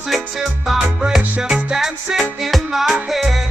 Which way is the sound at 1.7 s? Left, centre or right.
Centre.